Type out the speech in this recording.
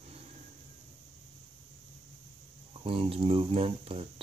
Cleans movement, but